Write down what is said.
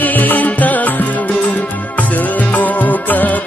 Cintaku, semoga.